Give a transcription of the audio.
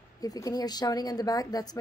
If you can hear shouting in the back, that's my